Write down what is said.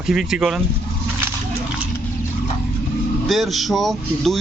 পাখি বিক্রি করেন? 150,